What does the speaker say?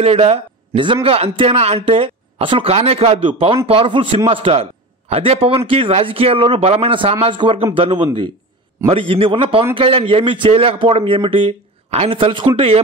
లేడా? నిజంగా అంతేనా అంటే అసలు కానే కాదు. Pawan powerful cinema star. అదే పవన్ కి రాజకీయాల్లోనూ బలమైన సామాజిక వర్గం దన్ను ఉంది. మరి ఇన్ని ఉన్న పవన్ కళ్యాణ్ ఏమీ చేయలేకపోవడం ఏమిటి? ఆయన తలుచుకుంటే ఏ